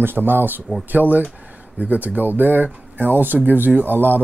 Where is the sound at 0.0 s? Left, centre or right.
Right.